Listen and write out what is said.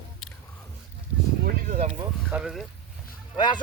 ওই তো যাম গো।